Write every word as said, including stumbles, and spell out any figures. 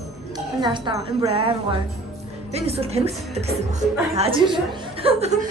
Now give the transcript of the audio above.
Энэ артаа энэ бүр аймар гоё. Энэ эсвэл тамхи сэтдэг хэсэг байна. Аа.